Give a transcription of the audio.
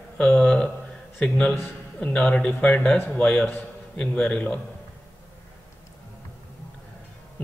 Signals are defined as wires in Verilog.